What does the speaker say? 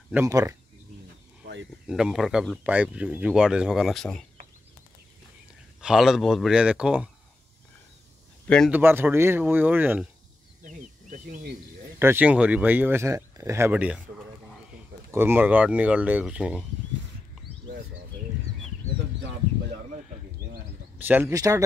Dumper का pipe जुगाड़ है इसमें कनेक्शन। हालत बहुत बढ़िया देखो। पेंट दोबारा थोड़ी है वो ओरिजिनल नहीं, टचिंग हुई हुई है। टचिंग हो रही भाई, वैसे है बढ़िया, कोई मरगाड़ निकल रहे कुछ नहीं। ये तो बाजार में। Self start.